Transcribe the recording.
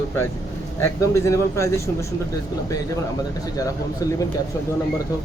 Price, একদম reasonable প্রাইসে সুন্দর সুন্দর ড্রেসগুলো পেয়ে যাবেন আমাদের কাছে। যারা হোলসেল নেবেন, ক্যাপশন দেওয়া নাম্বার অথবা।